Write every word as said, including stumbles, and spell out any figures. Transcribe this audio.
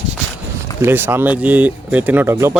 એટલે સામે જે રેતીનો ઢગલો.